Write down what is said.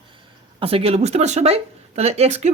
আচ্ছা, গেল, বুঝতে পারছো সবাই? তাহলে এক্স কিউব।